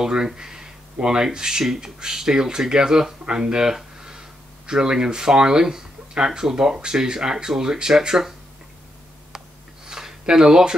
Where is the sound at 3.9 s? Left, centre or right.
Centre.